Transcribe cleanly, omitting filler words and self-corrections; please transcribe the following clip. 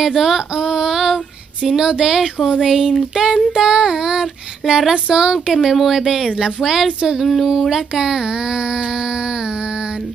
Oh, si no dejo de intentar, la razón que me mueve es la fuerza de un huracán.